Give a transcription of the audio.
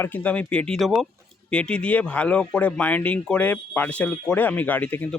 কিন্তু আমি পেটি দেবো, পেটি দিয়ে ভালো করে বাইন্ডিং করে পার্সেল করে আমি গাড়িতে কিন্তু।